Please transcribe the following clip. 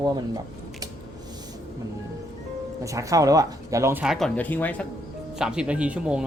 ว่ามันแบบ มันชาร์จเข้าแล้วอะเดี๋ยวลองชาร์จก่อนเดี๋ยวทิ้งไว้สัก30 นาทีชั่วโมง